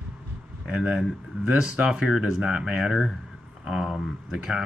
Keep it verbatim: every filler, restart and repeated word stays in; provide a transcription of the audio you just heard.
And then this stuff here does not matter. Um, the